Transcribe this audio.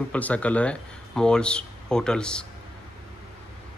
Simple सा colour है, malls, hotels.